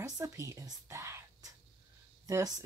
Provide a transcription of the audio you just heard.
Recipe is that? This